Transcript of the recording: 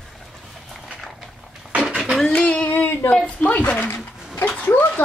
Clean up. That's my doggy. That's your